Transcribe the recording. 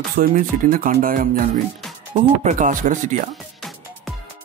සොයමින් සිටින කණ්ඩායම් යනුවෙන් ඔහු ප්‍රකාශ කර සිටියා.